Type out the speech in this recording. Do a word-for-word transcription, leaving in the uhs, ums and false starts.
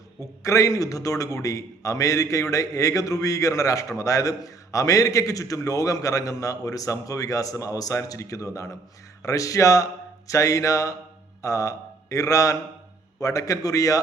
Ukraine യുദ്ധത്തോടു കൂടി അമേരിക്കയുടെ ഏകധ്രുവീകരണ രാഷ്ട്രം, അതായത് അമേരിക്കയ്ക്ക് ചുറ്റും ലോകം കറങ്ങുന്ന ഒരു സംഭവ വികാസം അവസാനിച്ചിരിക്കുന്നു എന്നാണ്. റഷ്യ, ചൈന, ആ, ഇറാൻ, വടക്കൻ കൊറിയ.